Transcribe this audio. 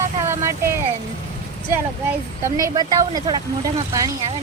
ખાવા માટે. ચાલો ગાઈઝ, તમને બતાવું ને થોડાક મોઢામાં પાણી આવે.